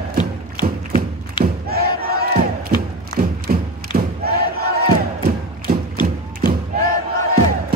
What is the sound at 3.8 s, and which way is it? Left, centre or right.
Crowd, right.